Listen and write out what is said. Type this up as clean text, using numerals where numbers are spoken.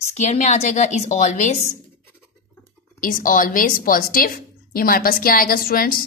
Square में आ जाएगा, is always positive. ये हमारे पास क्या आएगा स्टूडेंट्स?